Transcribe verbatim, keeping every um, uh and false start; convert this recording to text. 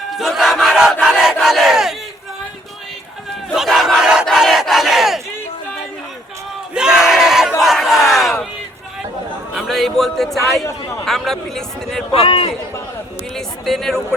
জুতা মারো তালে তালে, জুতা মারো তালে তালে। আমরা এই বলতে চাই, আমরা ফিলিস্তিনের পক্ষে, ফিলিস্তিনের উপরে।